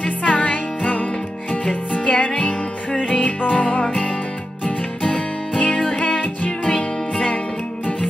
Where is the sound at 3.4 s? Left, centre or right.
Left.